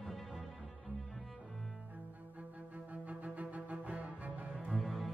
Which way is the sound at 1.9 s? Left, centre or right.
Right.